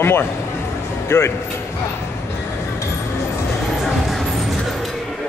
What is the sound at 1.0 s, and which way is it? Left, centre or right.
Speech, left.